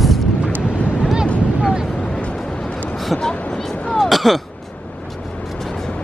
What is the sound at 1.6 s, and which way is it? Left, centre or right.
Vehicle, centre.